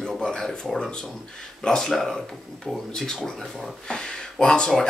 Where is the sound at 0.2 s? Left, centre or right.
Centre.